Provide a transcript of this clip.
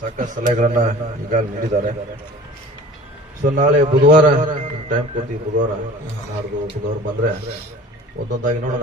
ಸಾಕಷ್ಟು ಸಲಹೆಗಳನ್ನ ಈಗಾಗಲೇ ನೀಡಿದ್ದಾರೆ. ಸೊ ನಾಳೆ ಬುಧವಾರ ಟೈಮ್ ಕೊಡ್ತೀವಿ. ಬುಧವಾರ, ನಾಡ್ದು ಬುಧವಾರ ಬಂದ್ರೆ ಒಂದೊಂದಾಗಿ ನೋಡೋಣ.